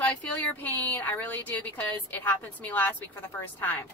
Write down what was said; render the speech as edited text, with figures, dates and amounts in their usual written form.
I feel your pain, I really do, because it happened to me last week for the first time.